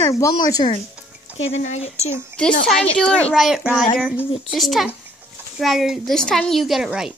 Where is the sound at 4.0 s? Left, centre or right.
Centre.